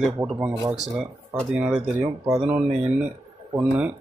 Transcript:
போட்டிருப்பாங்க பாக்ஸில், பார்த்தீங்கன்னாலே தெரியும். 11 N 1.